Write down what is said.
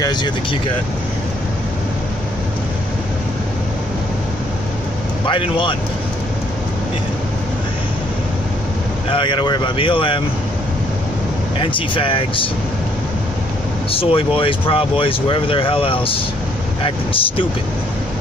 Guys, you're the QCat. Biden won. Now I gotta worry about BLM, anti-fags, soy boys, Proud Boys, wherever the hell else, acting stupid.